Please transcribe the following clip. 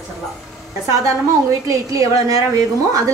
சாதாரணமாக உங்கள் வீட்டில் இட்லி எவ்வளோ நேரம் வேகுமோ அதில்.